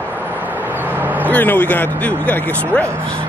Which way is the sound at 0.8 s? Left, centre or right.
Right.